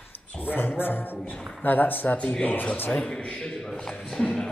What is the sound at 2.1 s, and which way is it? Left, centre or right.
Speech, left.